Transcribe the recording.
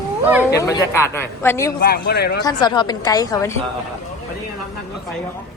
เปลี่ยนบรรยากาศหน่อย วันนี้ ว่างเมื่อไหร่รถ ท่านสทเป็นไกด์ค่ะวันนี้ วันนี้เรานั่งรถไฟครับ